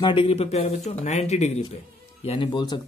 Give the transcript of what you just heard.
Degree पे प्यारे बच्चों, 90 डिग्री पे, यानी बोल सकते।